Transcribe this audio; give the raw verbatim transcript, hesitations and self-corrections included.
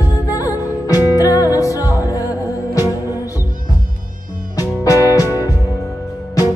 D'entre les hores.